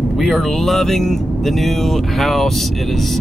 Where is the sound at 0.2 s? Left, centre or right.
Centre.